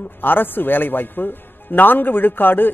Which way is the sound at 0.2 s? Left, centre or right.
Left.